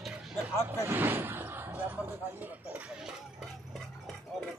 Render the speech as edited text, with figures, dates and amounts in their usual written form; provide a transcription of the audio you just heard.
मैं आग कैसे चैम्बर दिखाइए, और।